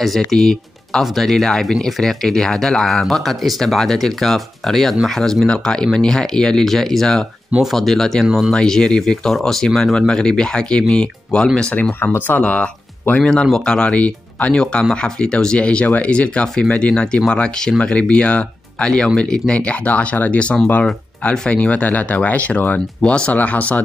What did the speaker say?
أفضل لاعب إفريقي لهذا العام. وقد استبعدت الكاف رياض محرز من القائمة النهائية للجائزة، مفضلة النيجيري فيكتور أوسيمان والمغربي حكيمي والمصري محمد صلاح. ومن المقرر أن يقام حفل توزيع جوائز الكاف في مدينة مراكش المغربية اليوم الاثنين 11 ديسمبر 2023. وصرح.